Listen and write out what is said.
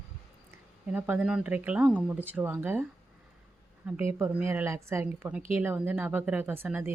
ஏன்னா 11:30க்கெல்லாம் அங்கே முடிச்சிருவாங்க. அப்படியே பொறுமையாக ரிலாக்ஸாக இறங்கி போனோம். கீழே வந்து நவகிரக சன்னதி.